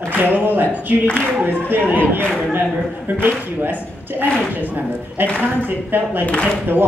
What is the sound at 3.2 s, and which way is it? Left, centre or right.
Speech, right.